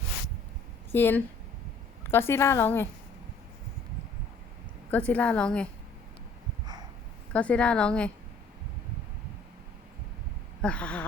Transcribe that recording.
คิน ก็อดซิลล่าร้องไง ก็อดซิลล่าร้องไง ก็อดซิลล่าร้องไง